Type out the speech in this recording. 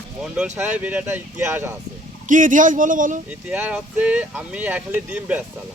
মন্ডল সাহেব, এর একটা ইতিহাস আছে। কি ইতিহাস বলো বলো। ইতিহাস হচ্ছে আমি একখালি ডিম বেচতাম।